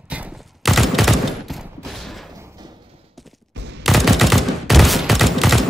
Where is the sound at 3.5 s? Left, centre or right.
Right.